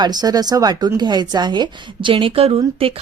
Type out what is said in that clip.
जाडसर असं वाटून घ्यायचं आहे, जेणेकरून ते.